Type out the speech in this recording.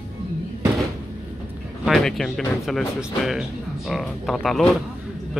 Heineken, bineînțeles, este tata lor.